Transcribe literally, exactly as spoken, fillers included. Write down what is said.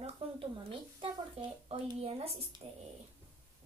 Con tu mamita porque hoy día naciste.